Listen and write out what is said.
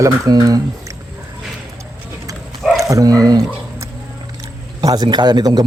Alam kung anong klaseng kaya nitong.